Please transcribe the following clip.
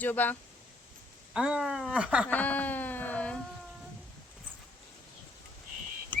Joba. Ah.